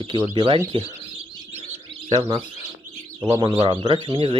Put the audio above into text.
Такі от біленькі. Це в нас Ломан Варан. До речі, мені здається,